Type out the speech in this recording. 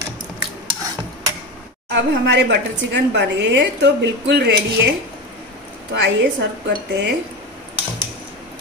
अब हमारे butter chicken बन गए हैं, तो बिल्कुल रेडी है। तो आइए सर्व करते हैं।